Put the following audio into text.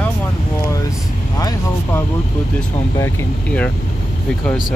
That one was, I hope I will put this one back in here because